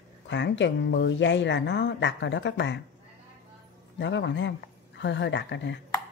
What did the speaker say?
Khoảng chừng 10 giây là nó đặc rồi đó các bạn. Đó các bạn thấy không? Hơi hơi đặc rồi nè.